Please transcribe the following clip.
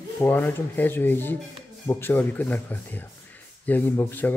보완을 좀 해줘야지 먹작업이 끝날 것 같아요. 여기 먹작업.